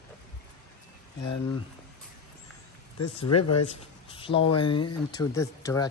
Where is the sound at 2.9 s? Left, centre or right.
Left.